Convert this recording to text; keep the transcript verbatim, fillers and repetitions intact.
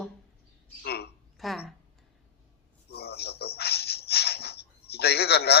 อืม ค่ะ ว่าแล้วก็ได้คือกันนะ